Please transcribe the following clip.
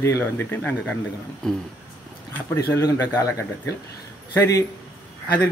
வந்துட்டு நாங்கள் கலந்துக்கணும். அப்படி சொல்லுகின்ற காலகட்டத்தில் சரி, அதற்கு.